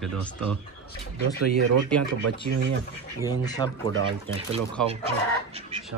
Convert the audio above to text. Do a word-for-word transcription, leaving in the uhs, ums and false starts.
दोस्तों दोस्तों ये रोटियां तो बची हुई हैं, ये इन सब को डालते हैं। चलो खाओ खाओ।